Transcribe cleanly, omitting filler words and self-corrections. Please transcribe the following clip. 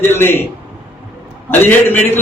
కాలేజీలని 17 medical.